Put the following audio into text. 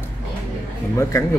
Mình mới cắn vô.